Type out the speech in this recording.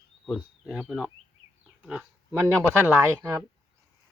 คุณนะครับพี่น้อง อ่ะมันยังบ่ทันหลายนะครับ